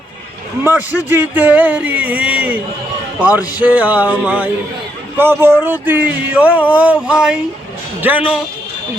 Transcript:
মসজিদেরই পার্শ্বে আমায় কবর দিও ভাই, যেন।